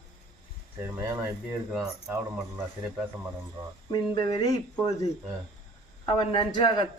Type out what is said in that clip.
சரிம்மா, ஏன் நான் இப்படியே இருக்கிறான், சாப்பிட மாட்டேன்றான், சரியாக பேச மாட்டேன்றான். முன்பை விட இப்போது அவன் நன்றாக.